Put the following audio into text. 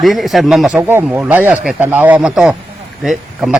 Dili sad mamasugo mo layas kay tanawa man to. Di.